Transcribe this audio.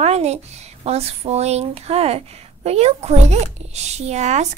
Marlin was following her. "Will you quit it?" she asked.